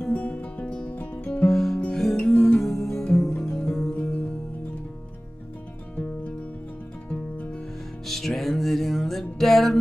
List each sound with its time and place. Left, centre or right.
0.1 s music: left
1.4 s music: centre
5.9 s music: left
8.1 s music: centre